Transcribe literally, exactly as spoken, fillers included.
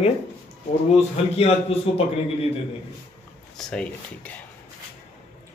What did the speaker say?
और वो उस हल्की आंच पर उसको पकने के लिए दे देंगे। सही है, ठीक है।